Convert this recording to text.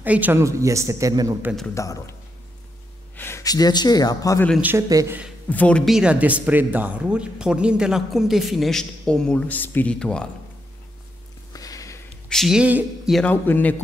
Aici nu este termenul pentru daruri. Și de aceea Pavel începe vorbirea despre daruri pornind de la cum definești omul spiritual. Și ei erau în.